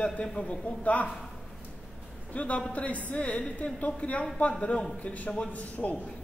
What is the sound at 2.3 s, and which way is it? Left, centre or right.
Speech, left.